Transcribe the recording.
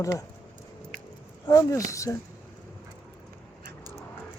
Orada. Ne yapıyorsun sen?